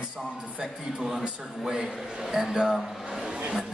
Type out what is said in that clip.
Songs affect people in a certain way, and.